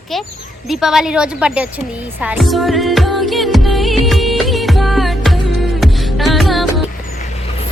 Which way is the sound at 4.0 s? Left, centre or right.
Centre.